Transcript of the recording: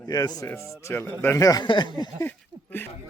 Yes, चलो, धन्यवाद.